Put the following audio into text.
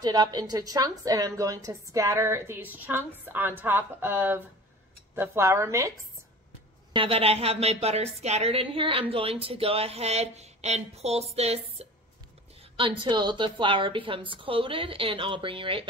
It up into chunks, and I'm going to scatter these chunks on top of the flour mix. Now that I have my butter scattered in here, I'm going to go ahead and pulse this until the flour becomes coated, and I'll bring you right back.